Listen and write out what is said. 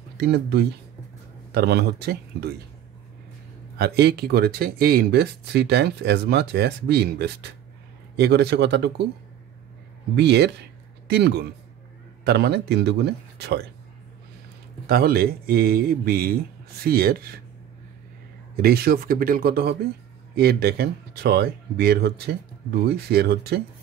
তিনের দুই, তার মানে হচ্ছে দুই। আর এ কী করেছে? A invest three times as much as B invest. এ করেছে কতটুকু? বি এর তিন গুণ, তার মানে তিন দুগুণে ছয়। তাহলে এ, বি, সি এর ratio of capital কত হবে? এর দেখেন ছয়, বি এর হচ্ছে দুই, সি এর হচ্ছে।